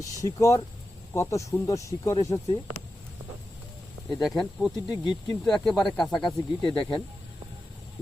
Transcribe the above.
শিকড় কত সুন্দর শিকড় এসেছে। এই দেখেন প্রতিটি গিট কিন্তু একেবারে কাছাকাছি গিট। এই দেখেন।